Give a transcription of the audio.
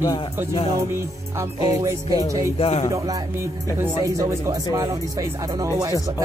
Cause you know me, I'm always HA. If you don't like me, you can say he's always got a smile on his face. I don't know why he's got that.